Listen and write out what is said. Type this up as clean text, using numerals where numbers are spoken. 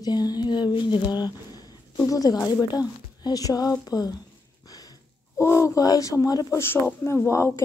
इधर भी नहीं दिखा रहा, तू तो दिखा दे बेटा। है शॉप। ओ गाइस हमारे पास शॉप में वाव।